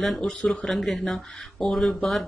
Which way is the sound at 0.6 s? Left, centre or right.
Centre.